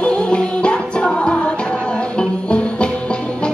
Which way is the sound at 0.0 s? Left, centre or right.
Left.